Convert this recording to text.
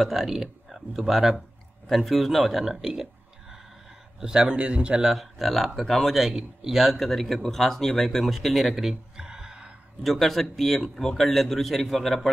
बता रही है, दोबारा कंफ्यूज ना हो जाना, ठीक है। तो 7 डेज़ इंशाअल्लाह ताला आपका काम हो जाएगी। इजाज़त का तरीका कोई ख़ास नहीं है भाई, कोई मुश्किल नहीं रख रही, जो कर सकती है वो कर ले, दुरूद शरीफ वगैरह पढ़।